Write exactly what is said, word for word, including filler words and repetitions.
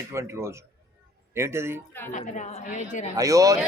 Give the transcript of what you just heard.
రోజు ఏమిటది? అయోధ్య. అయోధ్య.